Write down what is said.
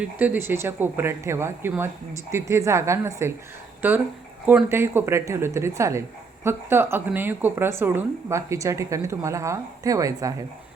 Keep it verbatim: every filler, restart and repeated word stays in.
नैऋत्य दिशेच्या कोपऱ्यात ठेवा किंवा तिथे जागा नसेल तर कोणत्याही कोपऱ्यात ठेवलं तरी चालेल. फक्त आग्नेय कोपरा सोडून बाकीच्या ठिकाणी तुम्हाला हा ठेवायचा आहे.